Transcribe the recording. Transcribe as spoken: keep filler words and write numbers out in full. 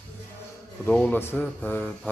Xudo xohlasa.